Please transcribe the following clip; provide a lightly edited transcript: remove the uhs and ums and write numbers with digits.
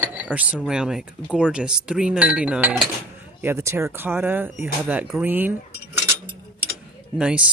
or ceramic. Gorgeous, $3.99. You have the terracotta, you have that green. Nice.